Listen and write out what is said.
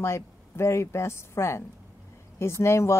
My very best friend. His name was